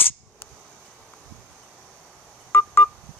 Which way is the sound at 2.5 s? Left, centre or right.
Left.